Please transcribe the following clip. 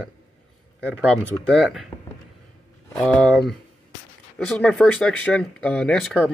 I had problems with that. This is my first NextGen NASCAR.